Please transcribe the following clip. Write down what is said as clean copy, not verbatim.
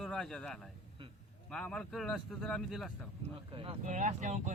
राजा झालाय. मग आम्हाला कळलं असतं तर आम्ही दिला असता. कळलं असल्यावर.